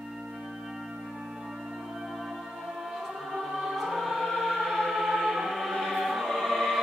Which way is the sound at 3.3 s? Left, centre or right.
Centre.